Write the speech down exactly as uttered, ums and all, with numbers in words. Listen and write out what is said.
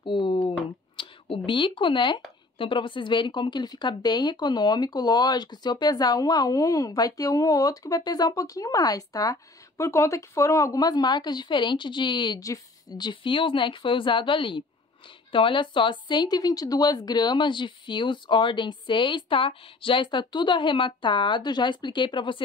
o, o bico, né? Então, pra vocês verem como que ele fica bem econômico, lógico, se eu pesar um a um, vai ter um ou outro que vai pesar um pouquinho mais, tá? Por conta que foram algumas marcas diferentes de, de, de fios, né, que foi usado ali. Então, olha só, cento e vinte e duas gramas de fios, ordem seis, tá? Já está tudo arrematado, já expliquei pra vocês.